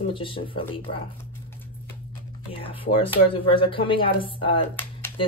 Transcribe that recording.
The Magician for Libra. Yeah, Four of Swords reversed are coming out of this.